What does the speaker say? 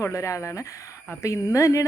ഉള്ള ഒരാളാണ്. അപ്പോൾ ഇന്ന് തന്നെയാണ്.